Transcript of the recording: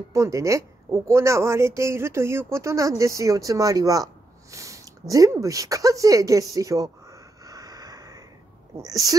本でね、行われているということなんですよ。つまりは。全部非課税ですよ。